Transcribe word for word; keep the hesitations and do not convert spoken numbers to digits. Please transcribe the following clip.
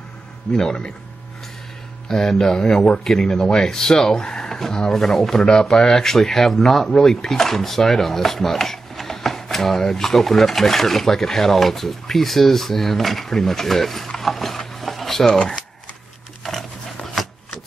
You know what I mean. And, uh, you know, work getting in the way. So, uh, we're gonna open it up. I actually have not really peeked inside on this much. Uh, I just opened it up to make sure it looked like it had all its pieces, and that was pretty much it. So, let's